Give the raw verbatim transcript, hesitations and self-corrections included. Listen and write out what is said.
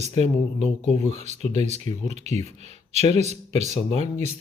Систему наукових студентських гуртків через персональні.